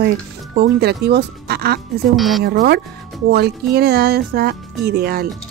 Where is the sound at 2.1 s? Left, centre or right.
Centre.